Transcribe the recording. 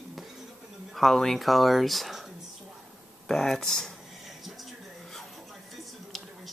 Halloween colors, bats.